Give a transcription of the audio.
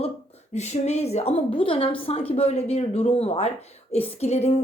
Alıp düşünmeyiz ya ama bu dönem sanki böyle bir durum var. Eskilerin